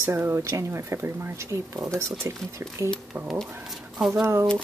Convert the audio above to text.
So January, February, March, April. This will take me through April. Although